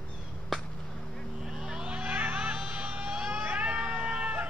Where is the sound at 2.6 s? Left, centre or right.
Right.